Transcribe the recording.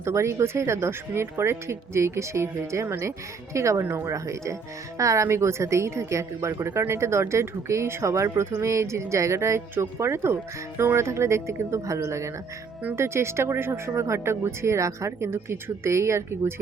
যতবারই গোছাই তার 10 মিনিট পরে ঠিক যেইকে সেই হয়ে যায়, মানে ঠিক আবার নোংরা হয়ে যায়। আর আমি গোছাতেই থাকি এক একবার করে, কারণ এটা দরজায় ঢুকেই সবার প্রথমে যে জায়গাটায় চোখ পড়ে, তো নোংরা থাকলে দেখতে কিন্তু ভালো লাগে না। তো চেষ্টা করি সবসময় ঘরটা গুছিয়ে রাখার, কিন্তু কিছুতেই আর কি গুছিয়ে।